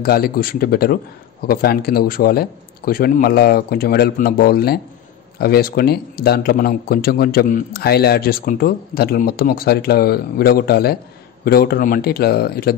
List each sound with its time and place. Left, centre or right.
0.0 s speech: left